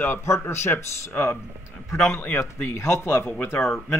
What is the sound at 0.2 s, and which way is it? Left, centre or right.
Speech, left.